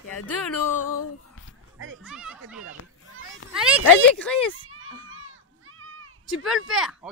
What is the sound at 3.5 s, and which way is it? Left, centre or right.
Speech, centre.